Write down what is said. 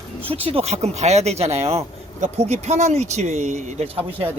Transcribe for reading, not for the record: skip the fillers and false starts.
수치도 가끔 봐야 되잖아요. 그러니까 보기 편한 위치를 잡으셔야 돼요.